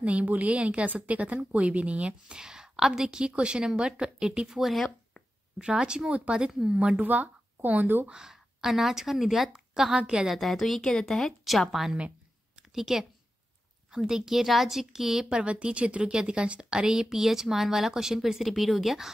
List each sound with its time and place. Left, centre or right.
0.0 s a woman's voice: right
4.6 s speech: centre
5.6 s a woman's voice: centre
7.0 s speech: right
8.1 s speech: centre
10.3 s a woman's voice: centre
14.0 s speech: centre
15.3 s speech: right; by 19.0 s centre